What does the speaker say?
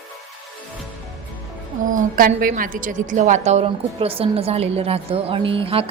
कानबाई मातेच्या तिथलं वातावरण खूप प्रसन्न झालेलं राहतं आणि हा.